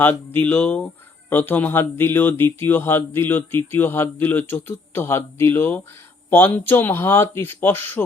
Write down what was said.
হাত দিল, প্রথম হাত দিল, দ্বিতীয় হাত দিল, তৃতীয় হাত দিল, চতুর্থ হাত দিল, পঞ্চম হাত স্পর্শ।